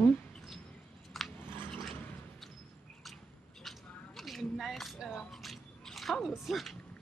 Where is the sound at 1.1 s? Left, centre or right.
Centre.